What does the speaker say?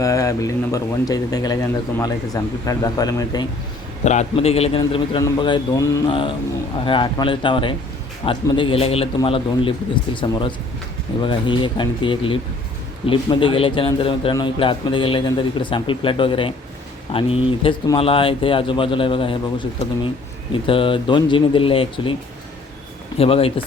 Building number 1च्या इथे गेल्याच्यानंतर तुम्हाला इथे सॅम्पल फ्लॅट दाखवायला मिळते. तर आतमध्ये गेल्याच्यानंतर मित्रांनो बघा, हे दोन हे 8 माळ्याचं टावर आहे. आतमध्ये गेल्या गेल्या तुम्हाला दोन लिफ्ट दिसतील समोरच. हे बघा, ही एक आणि ती एक लिफ्ट. लिफ्टमध्ये गेल्याच्यानंतर मित्रांनो, इकडे आतमध्ये गेल्याच्यानंतर इकडे सॅम्पल फ्लॅट वगैरे आहे. आणि इथेच तुम्हाला इथे आजूबाजूला हे बघा, हे बघू शकता तुम्ही, इथं दोन जिने दिलेले आहे ॲक्च्युली. हे बघा इथं.